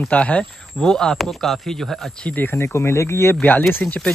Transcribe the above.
है वो आपको काफ़ी जो है अच्छी देखने को मिलेगी। ये 42 इंच पे।